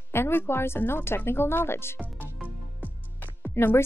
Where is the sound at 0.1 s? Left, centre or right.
Left.